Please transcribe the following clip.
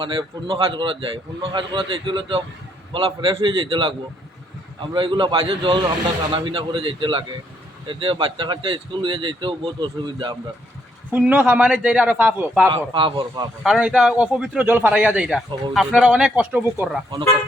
মানে পূর্ণ কাজ করা যায়, পূর্ণ কাজ করা যাইতে হলে তো বলা ফ্রেশ হয়ে যেতে লাগবো। আমরা এগুলো বাজে জল আমরা খানা পিনা করে যেতে লাগে, এতে বাচ্চা কাচ্চা স্কুল হয়ে যেতেও বহুত অসুবিধা আমরা। শূন্য খামানে যাইরা আরো পাপ হর। পাপ হর, পাপ হর। কারণ এটা অপবিত্র জল ফারাইয়া যাইরা। অপবিত্র। আপনারা অনেক কষ্ট ভোগ কররা। অনেক।